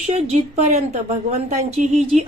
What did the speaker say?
जिथपर्यंत भगवंतांची ही जी